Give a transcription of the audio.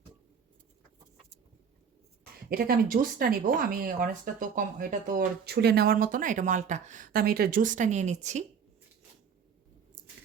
এটাকে আমি জুসটা নিব। আমি অরেঞ্জটা তো কম, এটা তো ছুলে নেওয়ার মতো না, এটা মালটা, তো আমি এটা জুসটা নিয়ে নিচ্ছি।